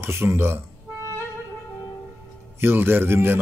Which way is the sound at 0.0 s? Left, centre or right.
Right.